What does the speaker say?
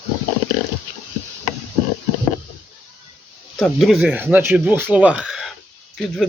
Так, друзі, значить, в двох словах.